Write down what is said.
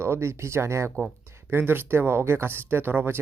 옷 입히지 아니하였고 병들었을 때와 옥에 갇혔을 때 돌아보지.